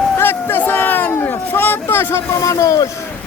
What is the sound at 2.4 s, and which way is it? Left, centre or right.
Speech, left.